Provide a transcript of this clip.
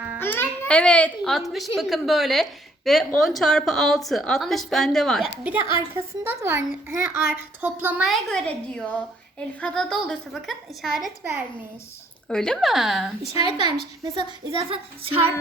Evet, 60 bakın böyle ve 10 çarpı 6 60 bende var. Ya bir de arkasında da var. He, toplamaya göre diyor. Elif Ada'da olursa bakın işaret vermiş. Öyle mi? İşaret vermiş. Mesela zaten çarp.